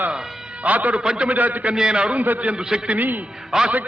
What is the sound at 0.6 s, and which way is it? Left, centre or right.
Speech, right.